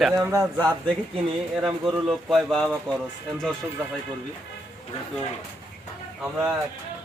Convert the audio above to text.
আমরা জাত দেখে কিনি, এরম গরু লোক কয় বা আমার করস, এম দর্শক যাচাই করবি, যেহেতু আমরা।